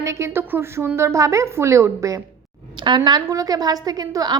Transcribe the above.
কিন্তু খুব সুন্দরভাবে ফুলে উঠবে। আর নানগুলোকে ভাজতে কিন্তু।